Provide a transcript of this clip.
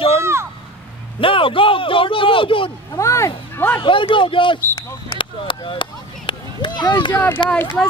Jordan. Now, go, Jordan, go, Jordan. Come on. What? Let it go, guys. Good job, guys. Let's